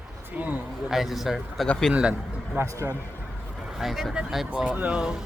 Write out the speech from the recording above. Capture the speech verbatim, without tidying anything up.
Mm, Ay, si sir. Taga Finland. Bastion. Hi, sir. Hi po. Hello.